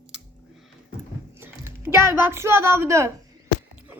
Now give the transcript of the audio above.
Gel bak şu adamı döv.